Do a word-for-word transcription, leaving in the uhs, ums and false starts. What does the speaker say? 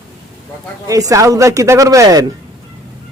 এই চাউল দা কিতা করবেন?